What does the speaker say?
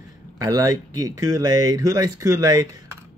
I like Kool-Aid. Who likes Kool-Aid?